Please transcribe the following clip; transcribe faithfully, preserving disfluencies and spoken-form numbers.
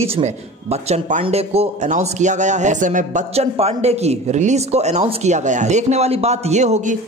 बीच में बच्चन पांडे को अनाउंस किया गया है। ऐसे में बच्चन पांडे की रिलीज को अनाउंस किया गया है। देखने वाली बात यह होगी।